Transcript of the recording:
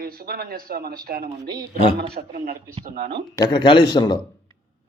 సుబ్రహ్మణ్య స్వామి అనుష్ఠానం ఉంది. బ్రాహ్మణ సత్రం నడిపిస్తున్నాను. ఎక్కడ? కాళేశ్వరంలో?